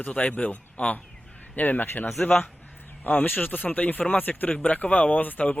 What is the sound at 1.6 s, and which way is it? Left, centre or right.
Speech, left.